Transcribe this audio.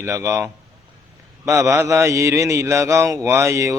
၎င်း၊ ပဗ္ဗာသာ ရေတွင်းသည်၎င်း၊ ဝါ ရေအိုး